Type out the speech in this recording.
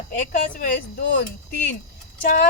एकाच वेळेस 2, 3, 4.